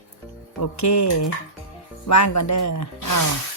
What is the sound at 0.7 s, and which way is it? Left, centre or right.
Speech, left.